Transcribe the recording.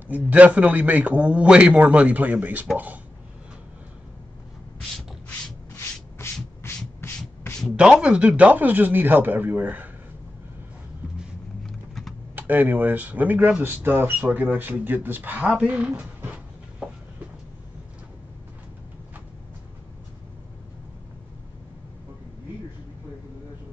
You definitely make way more money playing baseball. Dolphins, dude, Dolphins just need help everywhere. Anyways, let me grab the stuff so I can actually get this popping. Fucking Gator should be playing for the National.